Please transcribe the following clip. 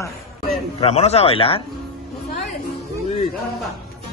Ramón no sabe bailar. ¿No sabes?